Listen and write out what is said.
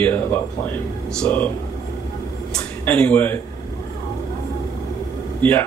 About Plame. So anyway, yeah.